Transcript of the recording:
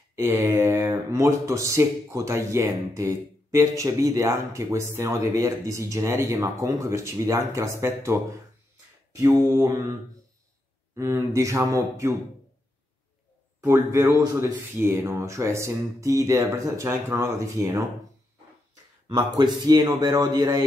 È molto secco, tagliente. Percepite anche queste note verdi, sì, generiche, ma comunque percepite anche l'aspetto più, diciamo, più polveroso del fieno, cioè sentite, c'è anche una nota di fieno, ma quel fieno però direi.